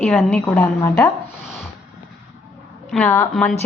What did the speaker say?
ఇవన్నీ కూడా అనమాట. మంచి.